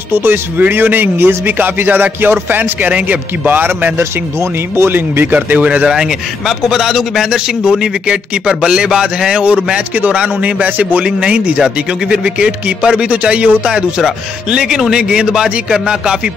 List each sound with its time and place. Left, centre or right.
0.1 s speech: right
2.9 s a man's voice: right
4.0 s speech: right
4.9 s a man's voice: right; by 16.2 s centre